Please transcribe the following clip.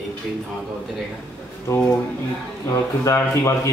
एक पे एक धमाका होते रहेगा। तो किरदार की बात की।